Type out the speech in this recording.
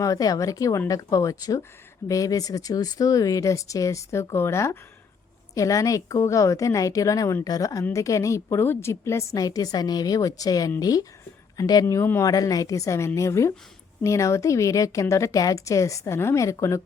అయితే ఎవరికీ ఉండకపోవచ్చు. బేబీస్కి చూస్తూ వీడియోస్ చేస్తూ కూడా ఇలానే ఎక్కువగా అయితే నైటీలోనే ఉంటారు. అందుకని ఇప్పుడు జిప్లెస్ నైటీస్ అనేవి వచ్చాయండి. అంటే new model nighties అవన్నీ. నేనైతే ఈ వీడియో కింద ట్యాగ్ చేస్తాను, మీరు.